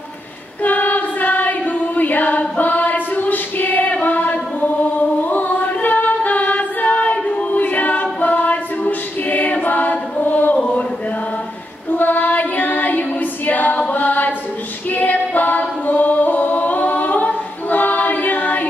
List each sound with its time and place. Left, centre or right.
0.6 s choir: left
12.0 s female singing: left
13.9 s a sound: left
14.9 s a capella: left